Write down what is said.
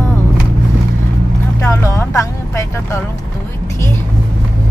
Nó trao lỗ bằngไปต่อลงtúi thi.